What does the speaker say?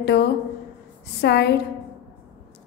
Side.